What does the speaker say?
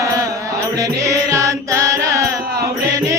आवडे निरंतर, आवडे.